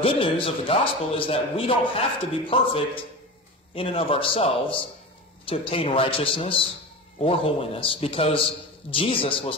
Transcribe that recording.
Good news of the gospel is that we don't have to be perfect in and of ourselves to obtain righteousness or holiness, because Jesus was